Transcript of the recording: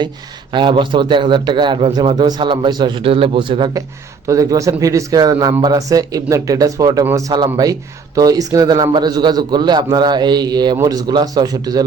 বস্তাপতি 1000 টাকা অ্যাডভান্সের মাধ্যমে সালাম ভাই 66 জেলায় পৌঁছে থাকে। তো দেখতে পাচ্ছেন ভিডিও স্ক্রিনের নাম্বার আছে, ইবনে ট্রেডার্স পরোটা সালাম ভাই। তো স্ক্রিনে নাম্বারে যোগাযোগ করলে আপনারা এই মরিচগুলো 66 জেলা।